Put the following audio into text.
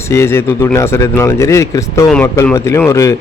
CSI Thoothukudi நாசரேத்துனாலும் சரி, கிறிஸ்தவ மக்கள் மத்தியிலும் ஒரு